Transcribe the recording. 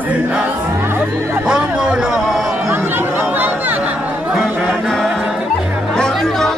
Omoyo.